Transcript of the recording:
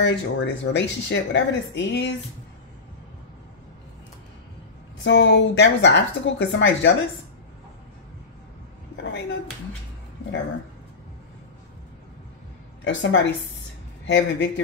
Or this relationship, whatever this is. So that was an obstacle because somebody's jealous? I don't mean no, whatever. If somebody's having victory.